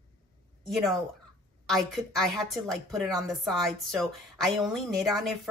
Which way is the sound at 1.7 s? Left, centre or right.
Centre.